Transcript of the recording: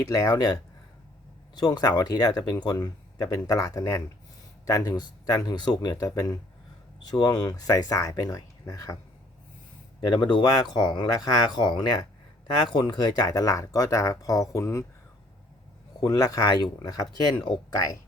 ตย์แล้วเนี่ย ช่วงเสาร์อาทิตย์อาจจะเป็นคนจะเป็นตลาดจะแน่น จันทร์ถึงศุกร์เนี่ยจะเป็น ช่วงสายๆไปหน่อยนะครับ เดี๋ยวเรามาดูว่าของราคาของเนี่ย ถ้าคนเคยจ่ายตลาดก็จะพอคุ้น คุ้นราคาอยู่นะครับ เช่นอกไก่